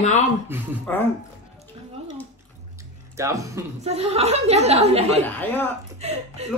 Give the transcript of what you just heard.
Ngon. À. Chấm. Sao nó hỏi trả lời vậy? Hồi nãy á.